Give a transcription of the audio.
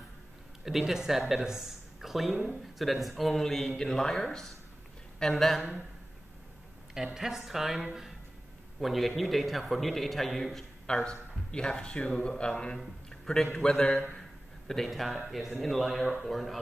a data set that is clean, so that it's only inliers. And then at test time, when you get new data, for new data you have to predict whether the data is an inlier or an